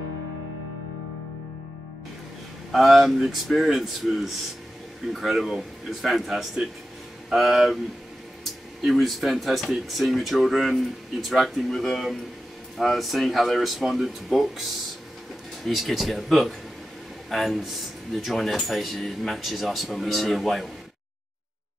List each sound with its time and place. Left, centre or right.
2.7 s speech: centre
8.8 s speech: centre
15.6 s speech: centre